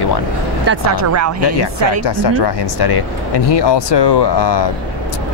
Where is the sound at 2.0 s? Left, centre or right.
Left.